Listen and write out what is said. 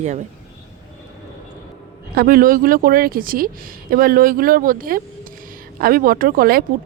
যাবে। আমি লইগুলো করে রেখেছি। এবার লইগুলোর মধ্যে আমি মটর কলাই।